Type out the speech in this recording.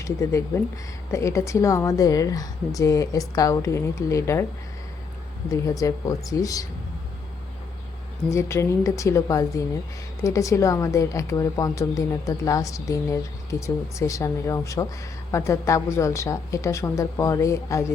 দেখবেন। তো এটা ছিল আমাদের যে scout unit leader 2025, যে ট্রেনিংটা ছিল 5 দিনের। তো এটা ছিল আমাদের একেবারে পঞ্চম দিন, অর্থাৎ লাস্ট দিনের কিছু সেশনের অংশ, অর্থাৎ তাঁবু জলসা। এটা সন্ধ্যার পরে আয়োজিত।